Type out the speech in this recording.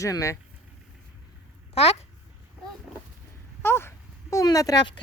Żymy. Tak? O, bum na trawkę.